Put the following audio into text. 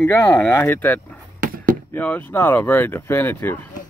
Gun. I hit that, you know, it's not a very definitive.